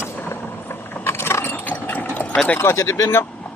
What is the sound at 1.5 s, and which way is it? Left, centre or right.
Engine, left.